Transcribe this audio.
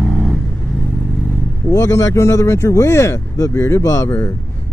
Welcome back to another venture with the Bearded Bobber.